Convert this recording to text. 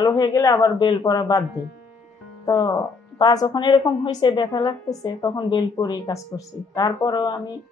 ভালো হয়ে গেলে আবার বেল পরা বাদ দিই। তো পা যখন এরকম হয়েছে, ব্যথা লাগতেছে, তখন বেল পরেই কাজ করছি। তারপরেও আমি।